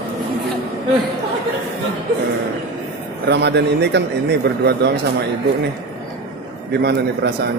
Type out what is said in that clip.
Ramadan ini kan ini berdua doang sama ibu nih. Gimana nih perasaannya?